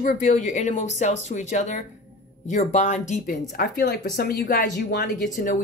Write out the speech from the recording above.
Reveal your innermost selves to each other, your bond deepens. I feel like for some of you guys, you want to get to know